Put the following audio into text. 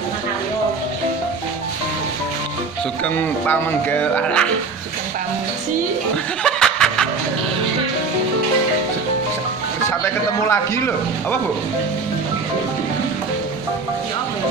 Sugeng pamengge alah. Sugeng pamuji. Sampai ketemu lagi loh. Apa, Bu? Ya.